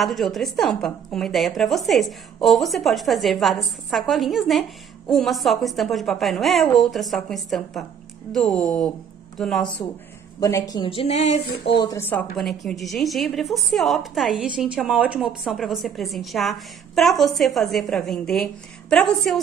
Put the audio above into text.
De outra estampa, uma ideia pra vocês. Ou você pode fazer várias sacolinhas, né? Uma só com estampa de Papai Noel, outra só com estampa do nosso bonequinho de neve, outra só com bonequinho de gengibre. Você opta aí, gente, é uma ótima opção pra você presentear, pra você fazer pra vender, pra você usar.